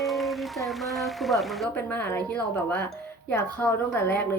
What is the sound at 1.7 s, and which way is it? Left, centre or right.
Speech, left.